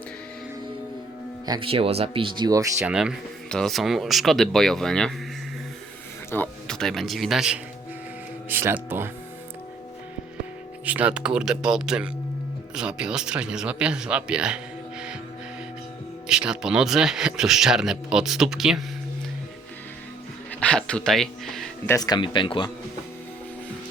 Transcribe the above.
Jak wzięło, zapiździło w ścianę, to są szkody bojowe, nie? O, tutaj będzie widać. Ślad, kurde, po tym. Złapię ostrość, nie złapię? Złapię. Ślad po nodze, plus czarne od stópki. A tutaj deska mi pękła.